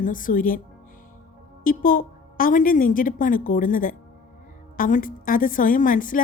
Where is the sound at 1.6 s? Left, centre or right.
Left.